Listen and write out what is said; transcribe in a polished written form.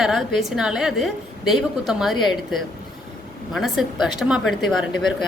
யாராவது பேசினாலே அது தெய்வ குத்தம் மாதிரி ஆயிடுத்து. மனசு கஷ்டமாக போயிடுத்து இவா ரெண்டு பேருக்கும்.